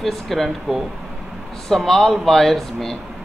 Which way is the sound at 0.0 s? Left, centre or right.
Centre.